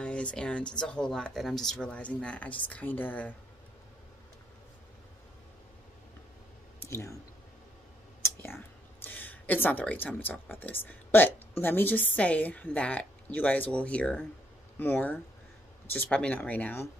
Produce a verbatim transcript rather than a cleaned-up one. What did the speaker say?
And it's a whole lot that I'm just realizing that I just kind of, you know, yeah. It's not the right time to talk about this. But let me just say that you guys will hear more, just probably not right now.